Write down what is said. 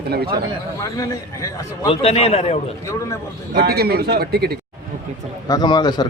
त्यांना विचारा. मागणं नाही, हे असं बोलता नाही येणार एवढं. एवढं नाही बोलता. बरं, ठीक आहे, मी बरं, ठीक आहे, ठीक आहे. काका मागं सर.